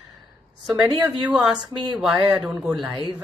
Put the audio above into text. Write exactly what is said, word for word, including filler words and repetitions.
So many of you ask me why I don't go live.